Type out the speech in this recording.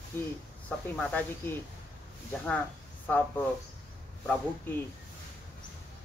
की सती माता जी की, जहाँ सब प्रभु की।